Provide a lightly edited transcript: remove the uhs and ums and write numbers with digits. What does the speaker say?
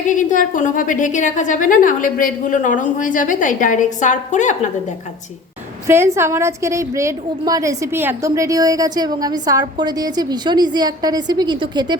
কিন্তু আর কোনোভাবে ঢেকে রাখা যাবে না, না হলে ব্রেডগুলো নরম হয়ে যাবে। তাই ডাইরেক্ট সার্ভ করে আপনাদের দেখাচ্ছি। ফ্রেন্ডস, আমার আজকের এই ব্রেড উপমার রেসিপি একদম রেডি হয়ে গেছে এবং আমি সার্ভ করে দিয়েছি। ভীষণ ইজি একটা রেসিপি, কিন্তু খেতে